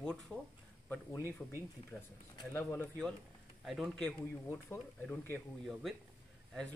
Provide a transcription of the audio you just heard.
Vote for, but only for being Tiprasas. I love all of you all. I don't care who you vote for. I don't care who you are with. As